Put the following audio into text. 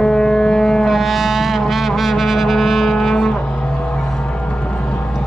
(no speech)